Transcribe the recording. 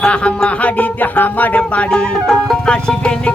হামাহাড়িতে হামার বাড়ি আসিবেন।